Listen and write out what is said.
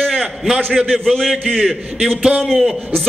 Наші ряди великі, і в тому.